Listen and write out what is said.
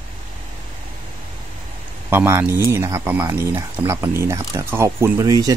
ประมาณนี้นะครับ ประมาณนี้นะสำหรับวันนี้นะครับแต่ก็ขอบคุณเพื่อนๆเช่น